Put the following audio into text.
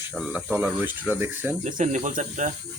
মাশাআল্লাহ, তলার বৈশিষ্ট্যটা দেখছেন। দেখছেন নিপল চারটা।